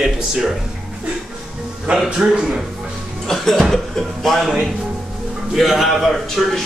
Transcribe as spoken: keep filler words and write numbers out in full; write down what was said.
Maple syrup. We're not drinking it. Finally, we have our Turkish.